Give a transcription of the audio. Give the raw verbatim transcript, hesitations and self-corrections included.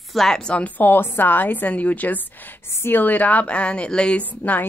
flaps on four sides, and you just seal it up and it lays nice.